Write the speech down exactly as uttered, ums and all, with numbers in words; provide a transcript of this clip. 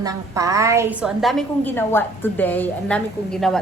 Ng pie. So, ang dami kong ginawa today. Ang dami kong ginawa.